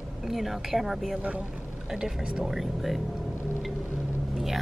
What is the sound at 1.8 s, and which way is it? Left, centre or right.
Speech, centre.